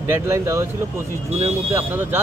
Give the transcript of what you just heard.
Deadline দেওয়া হয়েছিল 25 জুনের মধ্যে আপনারা যা।